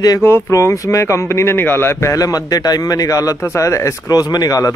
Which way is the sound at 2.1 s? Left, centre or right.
Left.